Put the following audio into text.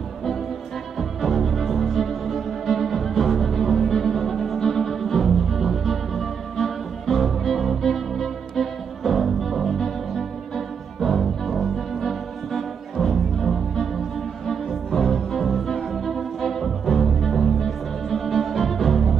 (no speech)